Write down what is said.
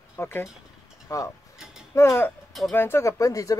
OK，好，那我们这个本体这边。